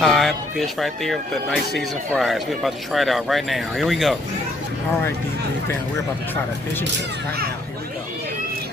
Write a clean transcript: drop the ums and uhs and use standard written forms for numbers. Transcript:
Cod fish right there with the nice seasoned fries. We're about to try it out right now. Here we go. All right, D3 fam, we're about to try the fish and chips right now. Here we go.